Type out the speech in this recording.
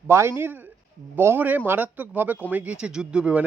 বাহিনীর বহরে মারাত্মকভাবে কমে গিয়েছে যুদ্ধ বিমানের।